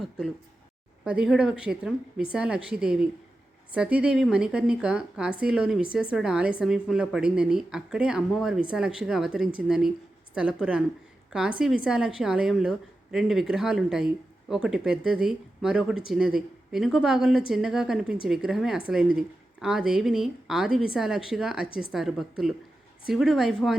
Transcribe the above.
భక్తులు. 17వ క్షేత్రం విశాలాక్షిదేవి. సతీదేవి మణికర్ణిక కాశీలోని విశ్వేశ్వరుడు ఆలయ సమీపంలో పడిందని, అక్కడే అమ్మవారు విశాలాక్షిగా అవతరించిందని స్థల పురాణం. కాశీ విశాలాక్షి ఆలయంలో రెండు విగ్రహాలుంటాయి. ఒకటి పెద్దది, మరొకటి చిన్నది. వెనుక భాగంలో చిన్నగా కనిపించే విగ్రహమే అసలైనది. ఆ దేవిని ఆది విశాలాక్షిగా అర్చిస్తారు భక్తులు. శివుడి వైభవాన్ని.